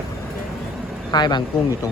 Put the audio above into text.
ค่ายบางกุ้งอยู่ตรง